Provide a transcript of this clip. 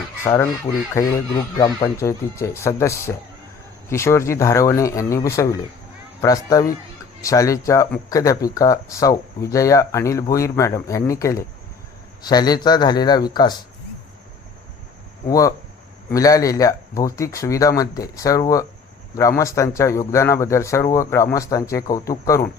Sarangpuri Khaire group ग्रामपंचायतीचे सदस्य किशोरजी धारवणे यांनी भूषविले. प्रास्ताविक शाळेच्या मुख्याध्यापिका सौ विजया अनिल भोईर मॅडम यांनी केले. शाळेचा झालेला विकास व मिळालेल्या भौतिक सुविधामध्ये सर्व ग्रामस्थांच्या योगदानाबद्दल सर्व ग्रामस्थांचे कौतुक करून.